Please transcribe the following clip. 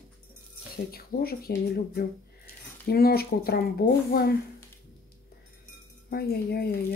Всяких ложек я не люблю. Немножко утрамбовываем. Ай-яй-яй-яй-яй.